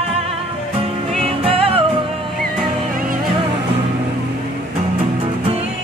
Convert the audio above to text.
Will go on.